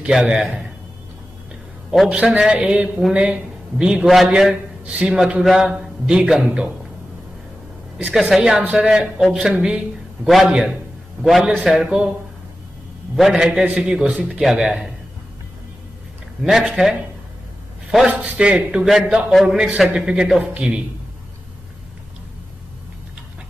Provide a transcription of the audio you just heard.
किया गया है? ऑप्शन है A Pune, B Gwalior, C Mathura, D Gangtok. इसका सही आंसर है ऑप्शन बी ग्वालियर। ग्वालियर शहर को world heritage city घोषित किया गया है। नेक्स्ट है first state to get the organic certificate of kiwi.